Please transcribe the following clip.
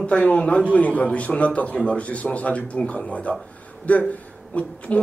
体の何十人かと一緒になった時もあるし、その30分間の間でもう。